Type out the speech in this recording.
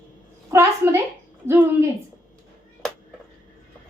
क्रॉसमध्ये जुळून घ्यायचं.